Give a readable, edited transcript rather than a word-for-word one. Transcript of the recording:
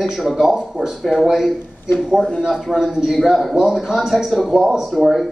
Picture of a golf course fairway important enough to run in the Geographic? Well, in the context of a koala story,